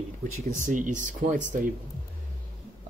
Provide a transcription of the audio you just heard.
which you can see is quite stable.